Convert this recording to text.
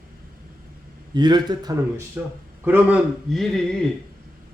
일을 뜻하는 것이죠. 그러면 일이